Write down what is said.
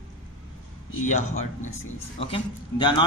Yeah, hotness, yes. Okay, they are not.